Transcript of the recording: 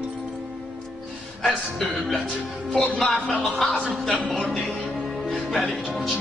Ez őrület! Fogd már fel, a házunk nem bordély! Ne légy.